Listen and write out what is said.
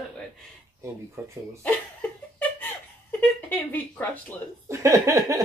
That word. Ambi-crutchless. Ambi-crutchless.